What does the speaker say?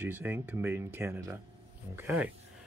Inc., made in Canada. Okay.